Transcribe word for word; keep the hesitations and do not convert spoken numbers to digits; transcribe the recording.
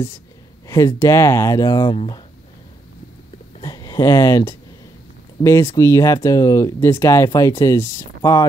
His dad, um, and basically you have to, this guy fights his father.